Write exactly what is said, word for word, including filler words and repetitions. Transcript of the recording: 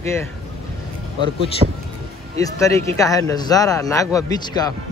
के और कुछ इस तरीके का है नज़ारा नागवा बीच का।